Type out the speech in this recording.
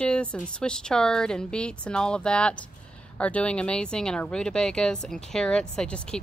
And Swiss chard and beets and all of that are doing amazing, and our rutabagas and carrots, they just keep